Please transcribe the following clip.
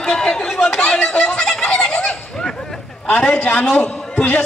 केतली बोलता है तो। नहीं बैठूंगी। अरे जानू, तुझे।